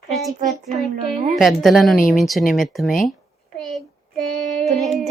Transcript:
ప్రతి పట్టణంలోను పెద్దలను నియమించు నిమిత్తమే.